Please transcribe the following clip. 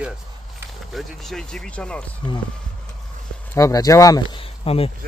Jest. Będzie dzisiaj dziewicza noc. No. Dobra, działamy. Mamy.